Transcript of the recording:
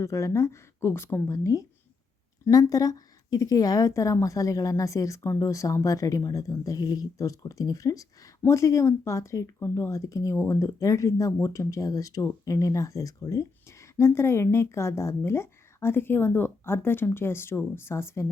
ಗಳನ್ನು ಕೂಗಿಸ್ಕೊಂಬನ್ನಿ. ನಂತರ ಇದಕ್ಕೆ ಯಾವ್ಯಾವ ಥರ ಮಸಾಲೆಗಳನ್ನು ಸೇರಿಸ್ಕೊಂಡು ಸಾಂಬಾರು ರೆಡಿ ಮಾಡೋದು ಅಂತ ಹೇಳಿ ತೋರಿಸ್ಕೊಡ್ತೀನಿ ಫ್ರೆಂಡ್ಸ್. ಮೊದಲಿಗೆ ಒಂದು ಪಾತ್ರೆ ಇಟ್ಕೊಂಡು ಅದಕ್ಕೆ ನೀವು ಒಂದು 2ರಿಂದ 3 ಚಮಚ ಆಗೋಷ್ಟು ಎಣ್ಣೆನ ಸೇರಿಸ್ಕೊಳ್ಳಿ. ನಂತರ ಎಣ್ಣೆ ಕಾದಾದಮೇಲೆ ಅದಕ್ಕೆ ಒಂದು ಅರ್ಧ ಚಮಚೆಯಷ್ಟು ಸಾಸಿವೆನ.